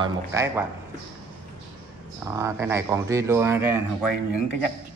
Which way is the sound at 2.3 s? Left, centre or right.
Centre.